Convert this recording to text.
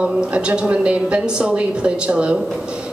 A gentleman named Ben Sollee played cello.